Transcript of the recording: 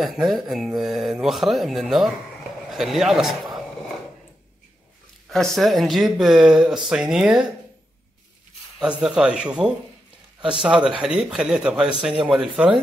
إحنا نوخره من النار، خليه على صفحة. هسه نجيب الصينية أصدقائي. شوفوا هسه هذا الحليب خليته بهاي الصينية مال الفرن.